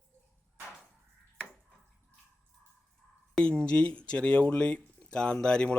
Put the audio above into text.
ഇഞ്ചി, ചെറിയ ഉള്ളി, കാന്താരി മുളക്.